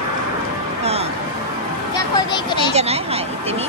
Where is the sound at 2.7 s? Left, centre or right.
Centre.